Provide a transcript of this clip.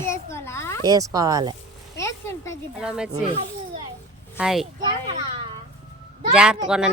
వేసుకోవాలి. Hello mercy, hi. జాగ్రత్తగా ఉండండి.